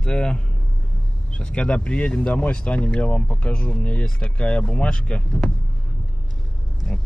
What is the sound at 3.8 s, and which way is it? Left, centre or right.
Speech, left.